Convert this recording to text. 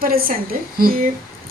परत सांगते की.